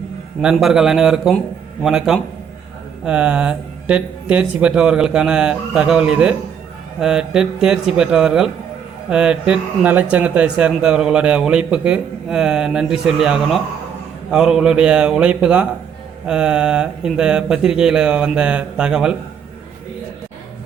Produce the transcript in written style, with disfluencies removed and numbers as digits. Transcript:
நண்பர்கள் அனைவருக்கும் வணக்கம். டெட் தேர்ச்சி பெற்றவர்களுக்கான தகவல் இது. டெட் தேர்ச்சி பெற்றவர்கள் டெட் நலச்சங்கத்தை சேர்ந்தவர்களுடைய உழைப்புக்கு நன்றி சொல்லி ஆகணும். அவர்களுடைய உழைப்பு தான் இந்த பத்திரிகையில் வந்த தகவல்.